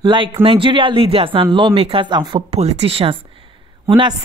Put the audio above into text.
Like Nigeria leaders and lawmakers and for politicians. Una.